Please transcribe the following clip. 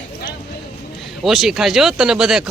ઓછી ખાજો, તને બધા.